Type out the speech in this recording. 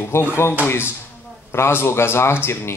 U Hong Kongu iz razloga zahtjevnih.